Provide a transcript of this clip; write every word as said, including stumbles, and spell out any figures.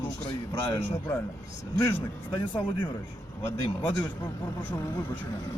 України. Правильно. Совершенно правильно. Нижник Станіслав Володимирович. Вадимович. Владимирович, про- про- прошу вибачення.